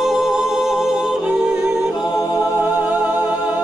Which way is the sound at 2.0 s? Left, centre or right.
Left.